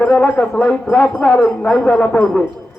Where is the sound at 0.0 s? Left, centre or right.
Centre.